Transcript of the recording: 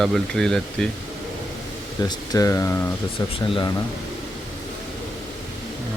Double ട്രീയിലെത്തി. Just റിസപ്ഷനിലാണ്.